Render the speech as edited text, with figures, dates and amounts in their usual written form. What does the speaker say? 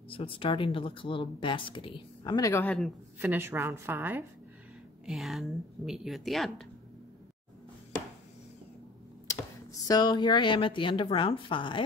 So it's starting to look a little baskety. I'm going to go ahead and finish round 5 and meet you at the end. So here I am at the end of round 5.